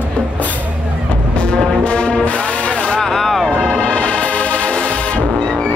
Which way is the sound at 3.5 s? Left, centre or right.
Left.